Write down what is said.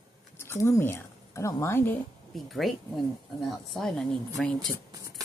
It's gloomy out. I don't mind it. It'd be great when I'm outside and I need rain to.